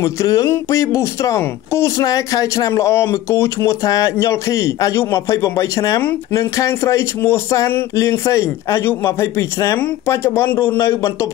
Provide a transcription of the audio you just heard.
មួយគ្រឿងពីប៊ូស្ត្រង់។ គូស្នេហ៍ខែឆ្នាំល្អមួយគូឈ្មោះថាញ៉ុលខី អាយុ28ឆ្នាំ និងខាងស្រីឈ្មោះសានលៀងសេង អាយុ22ឆ្នាំ បច្ចុប្បន្នរស់នៅបន្ទប់